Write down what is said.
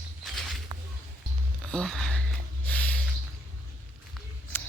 โอ้